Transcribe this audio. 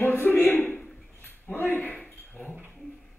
Mulțumim! Mike!